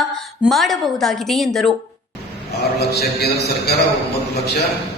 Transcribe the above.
ಮಾಡಬಹುದಾಗಿದೆ ಎಂದರು. 6 ಲಕ್ಷ ಕೇಂದ್ರ ಸರ್ಕಾರ, 9 ಲಕ್ಷ.